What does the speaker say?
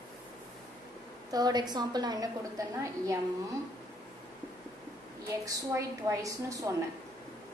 Third example நான் என்ன கொடுத்தேன்னா எம் XY ட்வைஸ்னு சொன்னேன்.